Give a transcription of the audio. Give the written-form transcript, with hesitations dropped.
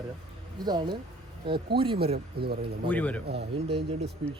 ഇതാണ് കൂരിമരം എന്ന് പറയുന്നത്. കൂരിമരം. എൻഡേഞ്ചേർഡ്.